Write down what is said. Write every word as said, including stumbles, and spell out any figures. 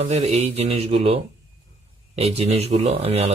আমাদের এই জিনিসগুলো এই জিনিসগুলো আমি আলাদা।